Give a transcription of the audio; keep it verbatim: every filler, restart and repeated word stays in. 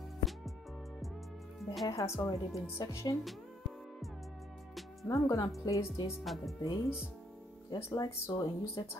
The hair has already been sectioned. Now I'm gonna place this at the base, just like so, and use the